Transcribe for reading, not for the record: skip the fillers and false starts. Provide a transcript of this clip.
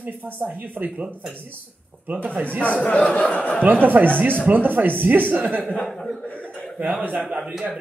Me faça rir. Eu falei, planta faz isso? Planta faz isso? Planta faz isso? Planta faz isso? Não, mas a briga.